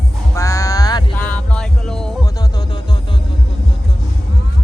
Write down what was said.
ปาด 300 กิโล โอ้โตโตโตโตโตโตโตโตโต